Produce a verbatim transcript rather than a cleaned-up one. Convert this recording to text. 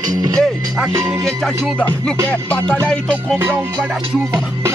Ei, aqui ninguém te ajuda. Não quer batalhar, então compra um guarda-chuva.